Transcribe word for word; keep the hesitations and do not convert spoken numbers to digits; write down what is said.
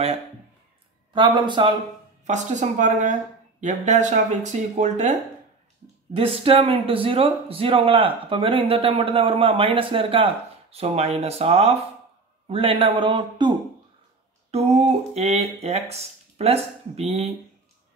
Problem solve. First sum பாருங்க. F dash of x equal to this term into zero, ஜீரோங்களா? அப்போ வெறும் இந்த term மட்டும்தான் வருமா? மைனஸில் இருக்கா? So minus of உள்ள என்ன வரும்? Two two a x plus b.